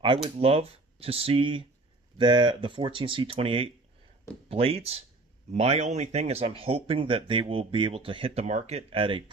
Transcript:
I would love to see the 14C28 blades. My only thing is I'm hoping that they will be able to hit the market at a